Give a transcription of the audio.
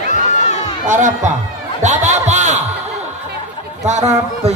Ta' arapa? Ndak apa-apa. Ta' arapa,